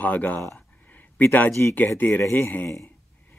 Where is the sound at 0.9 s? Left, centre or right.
Left.